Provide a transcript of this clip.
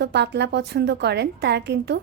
পাতলা পছন্দ করেন তারা কিন্তু